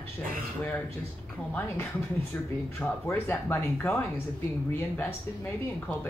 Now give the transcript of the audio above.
Where just coal mining companies are being dropped. Where's that money going? Is it being reinvested maybe in coal?